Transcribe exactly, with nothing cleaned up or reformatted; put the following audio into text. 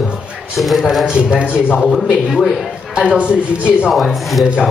先跟大家简单介绍，我们每一位按照顺序介绍完自己的角。